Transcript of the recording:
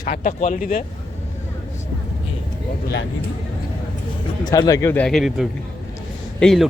শার্টটা কোয়ালিটি দে। লাগিয়ে দি। ছাড় না, কেউ দেখেনি তোকে। এই লোক।